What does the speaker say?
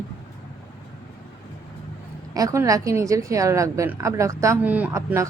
এখন রাখি, নিজের খেয়াল রাখবেন। अब रखता हूँ, अपना।